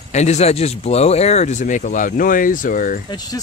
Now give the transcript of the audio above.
And does that just blow air, or does it make a loud noise, or? It's just